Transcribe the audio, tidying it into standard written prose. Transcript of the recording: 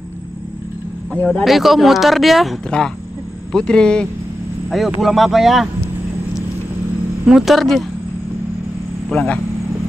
Ayo, dadah. Kok muter dia? Putra. Putri. Ayo pulang Bapak ya. Muter dia. Pulang kah?